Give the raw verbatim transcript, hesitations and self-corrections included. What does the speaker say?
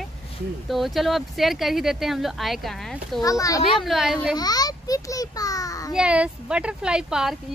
तो चलो अब शेयर कर ही देते हैं हम लोग आए कहाँ हैं। तो अभी हम लोग आए हुए हैं तितली park. Yes, butterfly park.